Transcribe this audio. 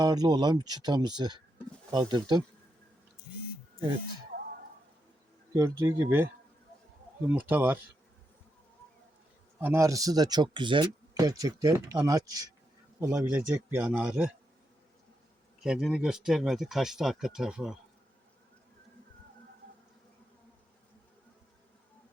Ağırlığı olan bir çıtamızı kaldırdım. Evet. Gördüğü gibi yumurta var. Ana arısı da çok güzel. Gerçekten anaç olabilecek bir ana arı. Kendini göstermedi. Kaçtı arka tarafa.